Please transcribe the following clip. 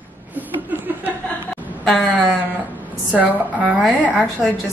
So I actually just